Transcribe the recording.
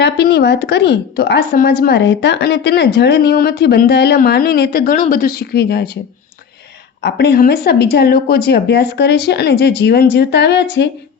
થેરાપીની વાત કરીએ તો આ સમાજમાં રહેતા અને તેના જડ નિયમોથી બંધાયેલા માનવીને તે ઘણું બધું શીખવી જાય છે. આપણે હંમેશા બીજા લોકો જે અભ્યાસ કરે છે અને જે જીવન જીવતા આવ્યા છે.